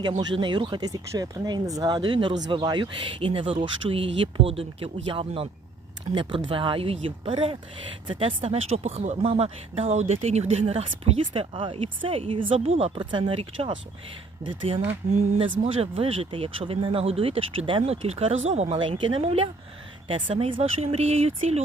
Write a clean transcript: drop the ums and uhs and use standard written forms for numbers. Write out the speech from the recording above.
Я можу до неї рухатись, якщо я про неї не згадую, не розвиваю і не вирощую її подумки уявно, не продвигаю її вперед. Це те саме, що мама дала у дитині один раз поїсти, а і все, і забула про це на рік часу. Дитина не зможе вижити, якщо ви не нагодуєте щоденно кількаразово маленьке немовля. Те саме і з вашою мрією, ціллю.